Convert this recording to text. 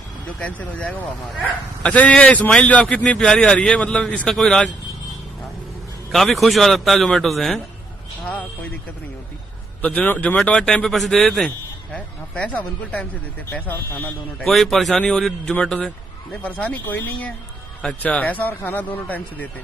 जो कैंसिल हो जाएगा वो हमारा। अच्छा, ये स्माइल जो आपकी इतनी प्यारी आ रही है, मतलब इसका कोई राज? हाँ। काफी खुश हो सकता है जोमेटो से, हैं? हाँ, कोई दिक्कत नहीं होती। तो जोमेटो वाले टाइम पे पैसे दे देते हैं? है? हाँ, पैसा बिल्कुल टाइम से देते हैं, पैसा और खाना दोनों टाइम। कोई परेशानी हो रही है जोमेटो से? नहीं, परेशानी कोई नहीं है। अच्छा। पैसा और खाना दोनों टाइम से देते हैं।